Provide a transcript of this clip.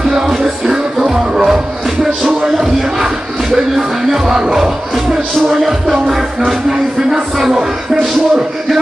You have the skill tomorrow. Make sure you pay back anytime you borrow. Make sure you don't left no knife in a sorrow. Make sure you.